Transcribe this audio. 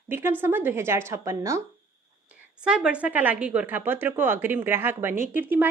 विक्रमसम्म 2056। 100 वर्षका लागि गोरखापत्रको अग्रिम ग्राहक बनी कीर्तिमान।